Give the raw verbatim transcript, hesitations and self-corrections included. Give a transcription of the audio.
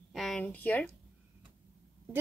And here.